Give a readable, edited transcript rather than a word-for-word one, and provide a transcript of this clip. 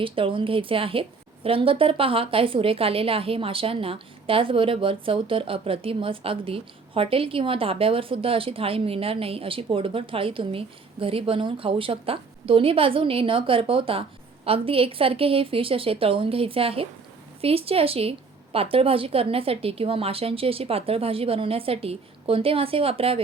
तळून घ्यायचे आहेत. रंग तर पहा काय सुरेख आलेला आहे माशांना, त्याचबरोबर चव तर अप्रतिमच. अगदी हॉटेल किंवा धाब्यावर सुद्धा अशी थाळी मिळणार नाही, अशी पोटभर थाळी तुम्ही घरी बनवून खाऊ शकता. दोन्ही बाजूने न करपवता अगदी एकसारखे हे फिश असे तळून घ्यायचे आहेत. फिशची अशी पातळ भाजी करण्यासाठी किंवा माशांची अशी पातळ भाजी बनवण्यासाठी कोणते मासे वापरावे?